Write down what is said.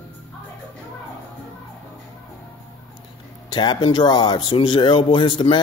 Tap and drive. As soon as your elbow hits the mat,